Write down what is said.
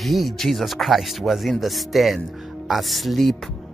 He, Jesus Christ, was in the stern, asleep.